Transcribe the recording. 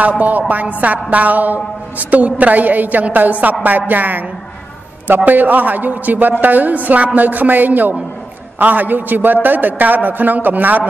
របបាញ់សត្វ ដើរស្ទូចត្រីអីចឹងទៅ សពបែបយ៉ាង។ ដល់ពេលអស់អាយុជីវិតទៅ ស្លាប់នៅក្មេងញោម អស់អាយុជីវិតទៅ ទៅកើតនៅក្នុងកំណើត។